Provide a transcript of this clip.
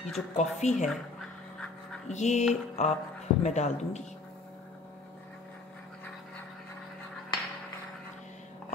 ये जो कॉफ़ी है ये आप मैं डाल दूँगी।